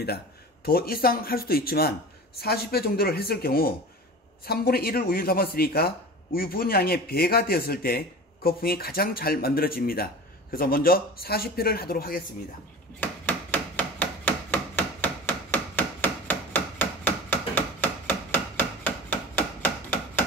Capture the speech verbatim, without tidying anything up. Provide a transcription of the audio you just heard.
더 이상 할 수도 있지만 사십 회 정도를 했을 경우 삼분의 일을 우유 담았으니까 우유 부은 양의 배가 되었을 때 거품이 가장 잘 만들어집니다. 그래서 먼저 사십 회를 하도록 하겠습니다.